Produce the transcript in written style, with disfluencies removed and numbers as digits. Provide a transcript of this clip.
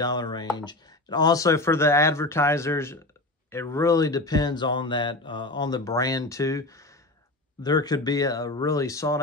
range. And also for the advertisers, it really depends on that, on the brand too. There could be a really sought